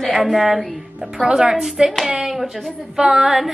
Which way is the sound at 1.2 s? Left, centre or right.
Centre.